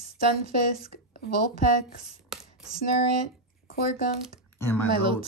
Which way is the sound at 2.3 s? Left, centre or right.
Centre.